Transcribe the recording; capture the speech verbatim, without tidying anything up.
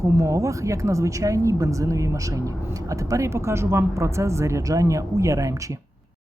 Умовах, як на звичайній бензиновій машині. А тепер я покажу вам процес заряджання у Яремчі.